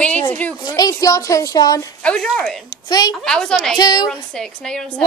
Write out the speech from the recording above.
We need to do group. It's your turn, Sean. Are we drawing? 3. I was on 8, 2, you were on 6, now you're on 7.